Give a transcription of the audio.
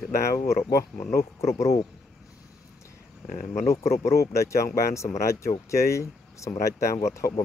ដៅរបស់មនុស្សគ្រប់រូប។ មនុស្សគ្រប់រូបដែលចង់បានសម្រេចជោគជ័យ សម្រេចតាមវត្ថុ។